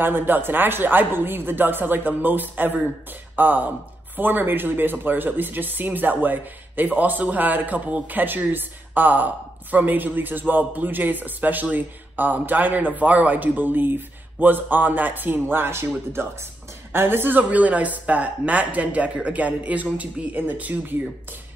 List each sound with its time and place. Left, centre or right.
0.0 s a woman's voice: right